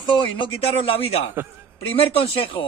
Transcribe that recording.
Y no quitaros la vida. Primer consejo.